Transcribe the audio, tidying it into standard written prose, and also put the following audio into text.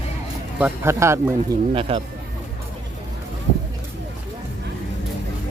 วัดพระธาตุหมื่นหินนะครับ